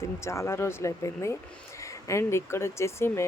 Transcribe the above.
తిని చాలా రోజులు అయిపోయింది. అండ్ ఇక్కడ వచ్చేసి.